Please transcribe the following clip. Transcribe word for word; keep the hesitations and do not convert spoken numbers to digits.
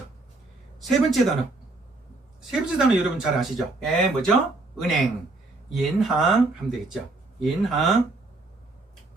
세 번째 단어. 세 번째 단어 여러분 잘 아시죠? 예, 뭐죠? 은행, 银行 하면 되겠죠. 银行.